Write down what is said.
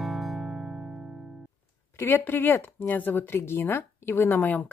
Привет-привет! Меня зовут Регина, и вы на моем